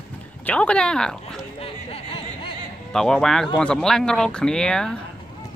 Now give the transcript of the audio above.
ចូលកដាតវ៉ាកំពុងសម្លឹងរកគ្នា។